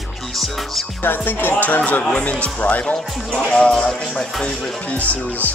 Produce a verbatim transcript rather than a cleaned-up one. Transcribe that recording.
Pieces. I think in terms of women's bridal, uh, I think my favorite pieces.